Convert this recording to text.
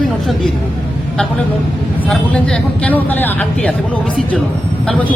নোটিশন দিয়ে দিব। তারপরে স্যার বললেন যে এখন কেন তাহলে আটকে আছে? বলে ওবিসির জন্য। তাহলে বলছে।